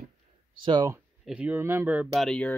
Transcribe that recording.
So if you remember about a year